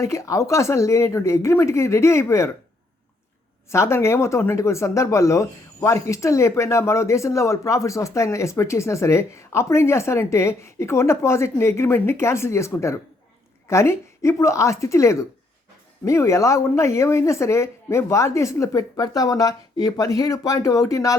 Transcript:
అవకాశం లేనటువంటి అగ్రిమెంట్కి రెడీ అయిపోయారు. సాధారణంగా ఏమవుతుందంటే కొన్ని సందర్భాల్లో వారికి ఇష్టం లేకపోయినా మరో దేశంలో వాళ్ళ ప్రాఫిట్స్ వస్తాయని ఎక్స్పెక్ట్ చేసినా సరే అప్పుడు ఏం చేస్తారంటే ఇక ఉన్న ప్రాజెక్ట్ని అగ్రిమెంట్ని క్యాన్సిల్ చేసుకుంటారు. కానీ ఇప్పుడు ఆ స్థితి లేదు. మేము ఎలా ఉన్నా ఏమైనా సరే మేము భారతదేశంలో పెడతామన్న ఈ 17.14.